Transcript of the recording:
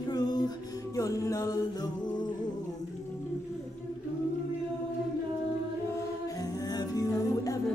Prove you're not alone. Have you ever